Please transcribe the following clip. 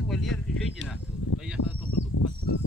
Вольер үчүгэй диэн ааттыыллар. Хайыахха тохтотуппат.